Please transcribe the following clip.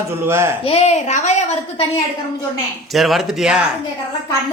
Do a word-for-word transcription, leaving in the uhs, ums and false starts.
சொல்லுவ. ஏய், ரவையை வறுத்து தனியா எடுக்கணும்னு சொன்னேன். சரி, வறுத்துட்டியா? யாரும் கேக்குறதெல்லாம் கண்ணு.